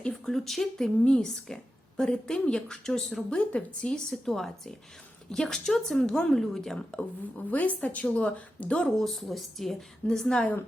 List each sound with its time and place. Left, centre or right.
0.1 s a woman's voice: centre
3.3 s speech: left
4.1 s a woman's voice: centre
6.9 s a woman's voice: left
9.0 s a woman's voice: centre